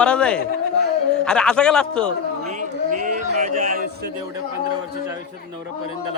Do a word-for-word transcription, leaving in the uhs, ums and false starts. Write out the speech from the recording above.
बराच आहे. अरे, असं का लागतो? मी मी माझ्या आयुष्यात एवढ्या पंधरा वर्षाच्या आयुष्यात नवरा पर्यंत.